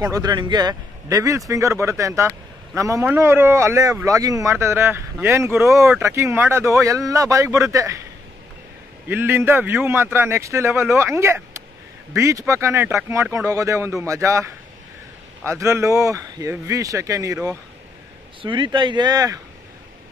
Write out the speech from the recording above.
ಹೋದ್ರೆ ನಿಮಗೆ devils finger ಬರುತ್ತೆ ಅಂತ. ನಮ್ಮ ಮನೋರು ಅಲ್ಲೇ ವ್ಲಾಗಿಂಗ್ ಮಾಡ್ತಾ ಇದಾರೆ. ಏನ್ ಗುರು ಟ್ರೆಕ್ಕಿಂಗ್ ಮಾಡೋದು ಎಲ್ಲ ಬೈಕ್ ಬರುತ್ತೆ. ಇಲ್ಲಿಂದ ವ್ಯೂ ಮಾತ್ರ ನೆಕ್ಸ್ಟ್ ಲೆವೆಲು. ಹಂಗೆ ಬೀಚ್ ಪಕ್ಕನೇ ಟ್ರಕ್ ಮಾಡ್ಕೊಂಡು ಹೋಗೋದೇ ಒಂದು ಮಜಾ. ಅದರಲ್ಲೂ ಹೆವಿ ಸೆಕೆ ನೀರು ಸುರಿತಾ ಇದೆ.